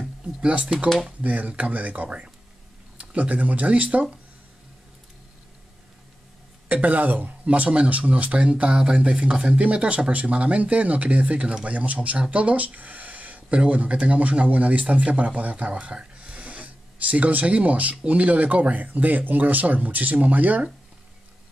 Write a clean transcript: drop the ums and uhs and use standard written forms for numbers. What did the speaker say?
Plástico del cable de cobre. Lo tenemos ya listo. He pelado más o menos unos 30-35 centímetros aproximadamente, no quiere decir que los vayamos a usar todos, pero bueno, que tengamos una buena distancia para poder trabajar. Si conseguimos un hilo de cobre de un grosor muchísimo mayor,